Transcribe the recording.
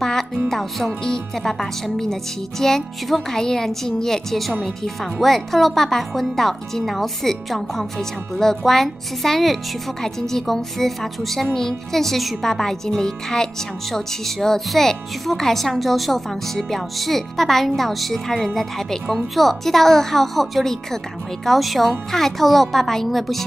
爸晕倒送医，在爸爸生病的期间，许富凯依然敬业接受媒体访问，透露爸爸昏倒已经脑死，状况非常不乐观。13日，许富凯经纪公司发出声明，证实许爸爸已经离开，享寿72岁。许富凯上周受访时表示，爸爸晕倒时他仍在台北工作，接到噩耗后就立刻赶回高雄。他还透露，爸爸因为不喜